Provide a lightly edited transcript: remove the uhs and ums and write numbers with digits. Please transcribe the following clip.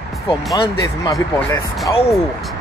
For Mondays, my people. Let's go.